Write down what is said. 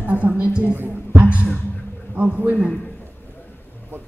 Affirmative action of women.